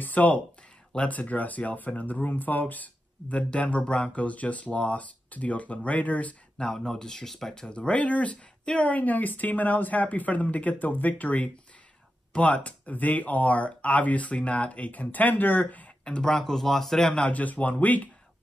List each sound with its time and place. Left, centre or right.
0.0 s speech: left
6.6 s speech: centre
7.6 s speech: left
16.0 s speech: left
16.3 s speech: centre
17.1 s speech: left